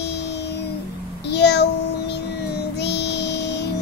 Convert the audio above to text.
يوم ذي.